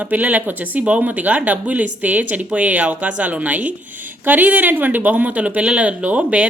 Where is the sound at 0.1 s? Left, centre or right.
Right.